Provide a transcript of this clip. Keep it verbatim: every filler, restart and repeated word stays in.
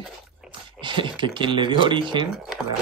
Que quien le dio origen,